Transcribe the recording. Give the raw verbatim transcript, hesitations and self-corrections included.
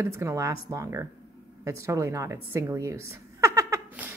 It's gonna last longer. It's totally not. It's single use.